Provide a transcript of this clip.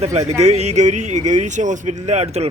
Flat ഈ ഗൗരീശ ഹോസ്പിറ്റലിന്റെ അടുത്തുള്ള.